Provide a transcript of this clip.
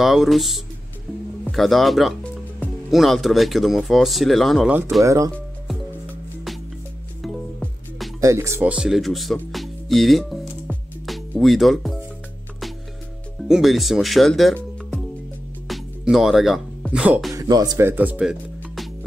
Taurus, Kadabra, un altro vecchio domo fossile, là no, l'altro era Helix fossile, giusto? Eevee, Weedle, un bellissimo Shellder. No, raga, no, no, aspetta, aspetta.